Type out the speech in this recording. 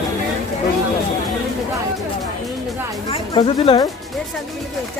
कसं दिलं आहे?